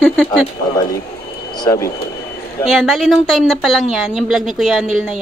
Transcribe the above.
At pabalik sa Bicol. Ayan, bali nung time na pa lang yan, yung vlog ni Kuya Neil na.